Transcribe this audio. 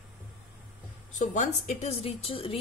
So once it is reached